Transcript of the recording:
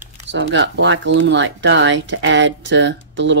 So I've got black Alumilite dye to add to the little